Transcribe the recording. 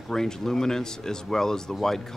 Range luminance as well as the wide